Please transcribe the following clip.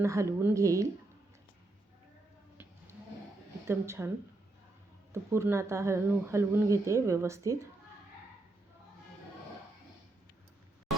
हलवून घेईल एकदम छान. तर पूर्ण आता हलवून घेते व्यवस्थित.